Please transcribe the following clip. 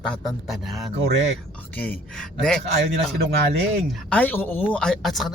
Tatantanan. Correct. Okay. Next. At saka ayaw nila sinungaling. Ay, oo. Ay, at saka.